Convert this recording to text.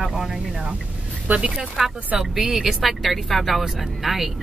Owner, you know. But because Papa's so big, it's like $35 a night.